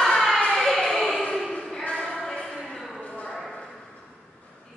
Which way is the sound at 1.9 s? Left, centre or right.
Centre.